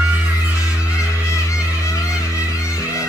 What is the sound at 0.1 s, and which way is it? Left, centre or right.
Music, right.